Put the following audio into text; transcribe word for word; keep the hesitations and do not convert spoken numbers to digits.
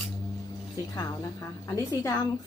สีขาวนะคะ อันนี้สีดำ